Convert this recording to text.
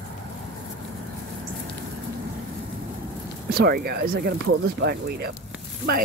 Sorry guys, I gotta pull this bindweed up. Bye.